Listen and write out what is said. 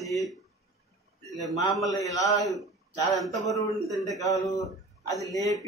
మామూలు ఇలా చాలా ఎంత బరువు ఉంటుందంటే కాలు అది లేపి.